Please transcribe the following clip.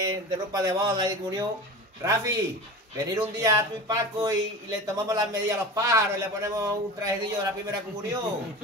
De ropa de boda y de comunión. Rafi, venir un día a tú y Paco y le tomamos las medidas a los pájaros y le ponemos un trajecillo de la primera comunión.